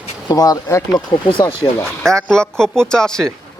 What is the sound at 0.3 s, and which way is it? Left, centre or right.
Speech, left.